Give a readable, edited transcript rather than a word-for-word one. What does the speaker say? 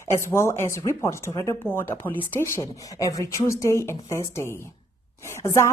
As well as report to Roodepoort Police Station every Tuesday and Thursday.